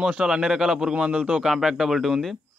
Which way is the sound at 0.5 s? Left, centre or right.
Centre.